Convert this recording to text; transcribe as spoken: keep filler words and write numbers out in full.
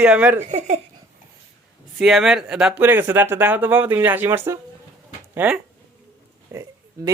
সিয়ামের সিয়ামের দাঁত পড়ে গেছে, দাঁতটা দেখো তো বাবা, তুমি যে হাসি মারছো। হ্যাঁ।